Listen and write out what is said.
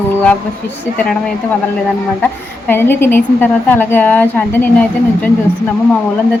ఆ ఫిష్ తినడం అయితే వదలలేదన్నమాట. ఫైనల్లీ తినేసిన తర్వాత అలాగా శాంతి నేను అయితే నుంచొని చూస్తున్నాము. మా ఊళ్ళందరూ.